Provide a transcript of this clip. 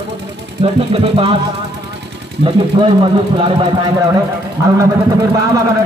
कटी कटी पास लेकिन कोई मजबूत खिलाड़ी बाय थाए करा और उन्हें वजह से फिर बाबा।